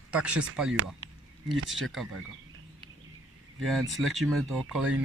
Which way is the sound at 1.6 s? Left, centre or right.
Right.